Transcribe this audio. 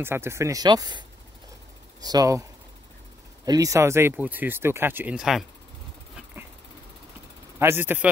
I had to finish off, so at least I was able to still catch it in time. As it's the first